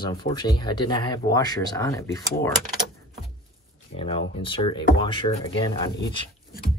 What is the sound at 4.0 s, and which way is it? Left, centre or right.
Speech, centre.